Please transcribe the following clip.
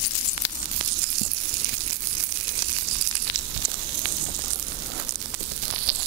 (no speech)